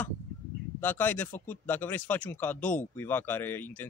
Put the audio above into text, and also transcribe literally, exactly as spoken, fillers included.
Dacă ai de făcut, dacă vrei să faci un cadou cuiva care intenționează